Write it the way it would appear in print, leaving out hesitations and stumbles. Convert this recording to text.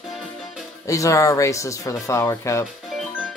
These are our races for the Flower Cup.